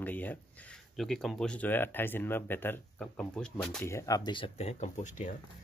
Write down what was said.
गई है, जो कि कंपोस्ट जो है 28 दिन में बेहतर कंपोस्ट बनती है। आप देख सकते हैं कंपोस्ट यहाँ।